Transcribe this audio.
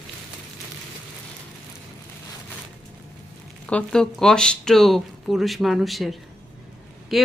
কত কষ্ট পুরুষ মানুষের। কেউ।